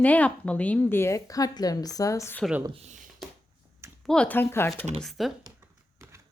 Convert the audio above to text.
Ne yapmalıyım diye kartlarımıza soralım. Bu atan kartımızdı.